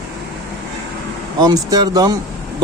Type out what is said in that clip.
Amsterdam.